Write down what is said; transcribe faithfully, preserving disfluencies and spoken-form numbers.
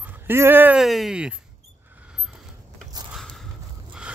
Yay!